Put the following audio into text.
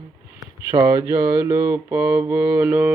Sajal Pawan.